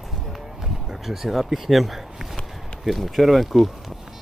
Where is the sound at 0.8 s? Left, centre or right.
Centre.